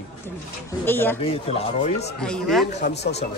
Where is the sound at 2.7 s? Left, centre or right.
Left.